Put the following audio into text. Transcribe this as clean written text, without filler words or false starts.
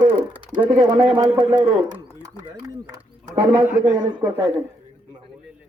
ಜೊತೆಗೆ ಹೊನ್ನಯ್ಯ ಮಾಲ್ಪಡ್ಲ ಅವರು ಸನ್ಮಾನಿಸಬೇಕು ಎನಿಸ್ಕೊಳ್ತಾ ಇದ್ದೇನೆ.